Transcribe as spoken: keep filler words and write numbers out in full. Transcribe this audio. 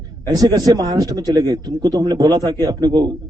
ऐसे कैसे महाराष्ट्र में चले गए? तुमको तो हमने बोला था कि अपने को।